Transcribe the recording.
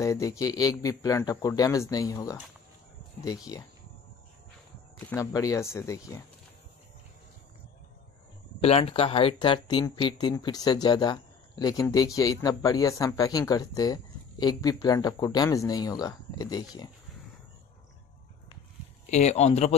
है। देखिए एक भी प्लांट आपको डैमेज नहीं होगा। देखिए कितना बढ़िया से, देखिए प्लांट का हाइट था 3 फीट, 3 फीट से ज़्यादा, लेकिन देखिए इतना बढ़िया से हम पैकिंग करते हैं, एक भी प्लांट आपको डैमेज नहीं होगा। ये देखिए ये आंध्र।